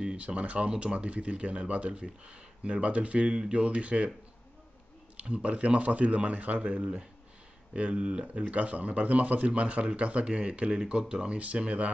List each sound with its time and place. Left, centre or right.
0.0 s speech: right
5.1 s speech: right
7.7 s speech: right